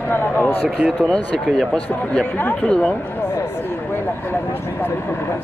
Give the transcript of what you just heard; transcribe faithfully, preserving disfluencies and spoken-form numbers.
Alors ce qui est étonnant, c'est qu'il n'y a presque plus, il n'y a plus du tout de vent.